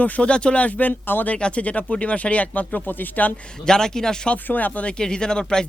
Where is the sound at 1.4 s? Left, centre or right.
Left.